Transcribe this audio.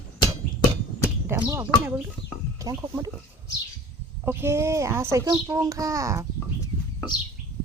เดี๋ยวเอามือออกดูแม่เบิ่งดูแข็งคกมาดู โอเคใส่เครื่องปรุงค่ะ